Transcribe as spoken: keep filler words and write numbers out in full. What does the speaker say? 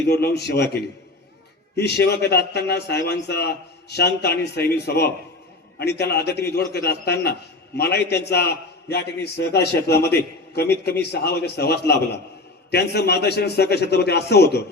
जोड लावून सेवा केली. ही सेवा करत असताना साहेबांचा शांत आणि संयमी स्वभाव आणि त्याला आध्यात्मिक जोड करत असताना मलाही त्यांचा या ठिकाणी सहकार क्षेत्रामध्ये कमीत कमी सहा वर्ष सहवास लाभला. त्यांचं मार्गदर्शन सहकार क्षेत्रामध्ये असं होतं.